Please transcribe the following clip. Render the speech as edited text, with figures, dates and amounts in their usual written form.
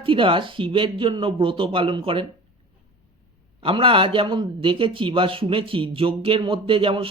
শিবের জন্য ব্রত পালন করেন। আমরা যেমন দেখেছি বা শুনেছি, যজ্ঞের মধ্যে যেমন।